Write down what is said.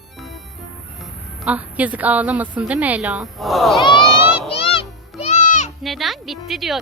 Ah yazık, ağlamasın değil mi Ela? Neden? Bitti diyor.